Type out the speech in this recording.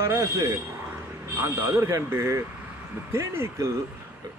Whereas on the other hand, இந்த தேனீக்கள்.